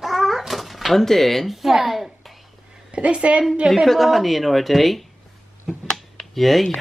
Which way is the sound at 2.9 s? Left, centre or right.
Right.